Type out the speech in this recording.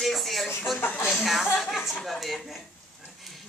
Sì, rispondi tu a caso che ci va bene.